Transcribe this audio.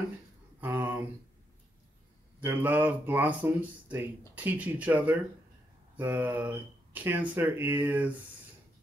Their love blossoms. They teach each other. The cancer is.